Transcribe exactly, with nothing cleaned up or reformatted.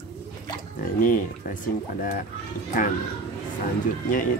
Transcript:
Nah, ini flashing pada ikan. Selanjutnya.